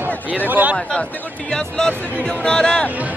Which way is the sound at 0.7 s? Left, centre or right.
Centre.